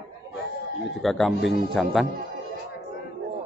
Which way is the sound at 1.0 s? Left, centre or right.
Centre.